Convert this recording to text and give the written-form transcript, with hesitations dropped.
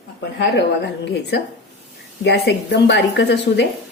आपण हा रवा घालून घ्यायचा. गॅस एकदम बारीकच असू दे.